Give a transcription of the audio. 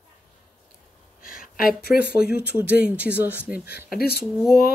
I pray for you today in Jesus' name, that this word.